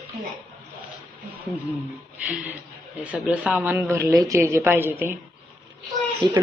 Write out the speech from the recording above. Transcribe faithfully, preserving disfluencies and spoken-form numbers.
हे सगळं सामान भरले जे जे पाहिजे ते. इकडं.